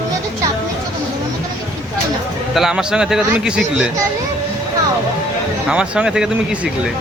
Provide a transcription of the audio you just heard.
তুমি এত চাপ নিচ্ছ কেন? তোমার মতন আমি কিপটে না। তাহলে আমার সঙ্গে থেকে তুমি কি শিখলে? তাহলে খাও। আমার সঙ্গে থেকে তুমি কি শিখলে?